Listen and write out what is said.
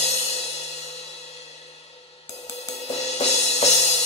(no speech)